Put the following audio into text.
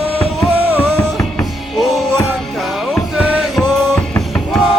오안타 옥태고.